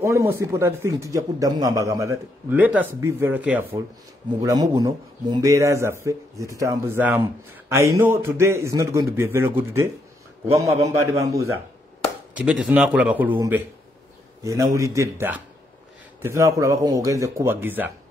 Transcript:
Only most important thing, tujja kuddamu nga mbagamba that let us be very careful mu bulamu buno, mu mbeera zaffe zetutambuzaamu. I know today is not going to be a very good day, kubamu abamu badde bambuuza kibe tetunakulabako lumbe, enawulidde dda, tetunakulabako ng'ogenze kukubagiza.